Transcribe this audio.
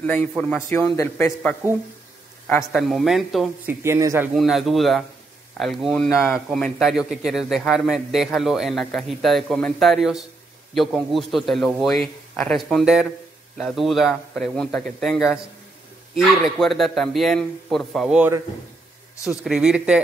La información del pez pacú hasta el momento. Si tienes alguna duda, algún comentario que quieres dejarme, déjalo en la cajita de comentarios. Yo con gusto te lo voy a responder, la duda, pregunta que tengas. Y recuerda también, por favor, suscribirte.